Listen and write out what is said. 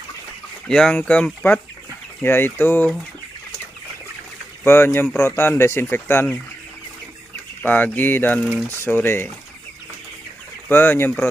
Yang keempat yaitu penyemprotan desinfektan pagi dan sore.